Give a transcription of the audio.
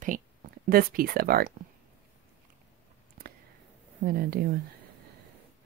piece of art. I'm going to do.